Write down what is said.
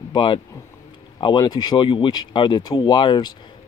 But I wanted to show you which are the two wires.